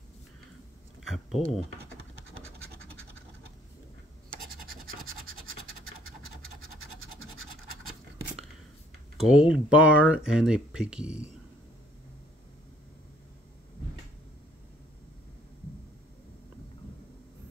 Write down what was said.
Apple. Gold bar and a piggy.